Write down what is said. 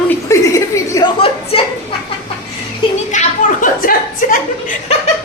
উনি ওইদিকে ভিডিও করছেন, ইনি কাপড় গোছাচ্ছেন।